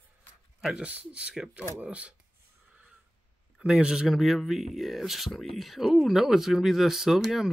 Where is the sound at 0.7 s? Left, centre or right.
Right.